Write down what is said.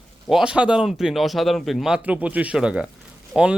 অসাধারণ প্রিন্ট, অসাধারণ প্রিন্ট, মাত্র 2500 টাকা। অনলি।